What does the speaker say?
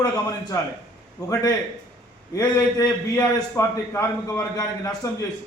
కూడా గమనించాలి. ఒకటే, ఏదైతే బీఆర్ఎస్ పార్టీ కార్మిక వర్గానికి నష్టం చేసి.